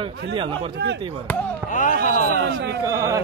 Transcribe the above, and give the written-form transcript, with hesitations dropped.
खेलिहाल्नु पर्थ्यो कि त्यही भएर।